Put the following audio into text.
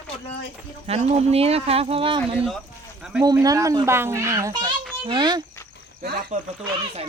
หมดเลยที่ลูก หันมุมนี้นะคะ เพราะว่ามัน มุมนั้นมันบังนะคะฮะ เวลาเปิดประตูอันนี้ใส่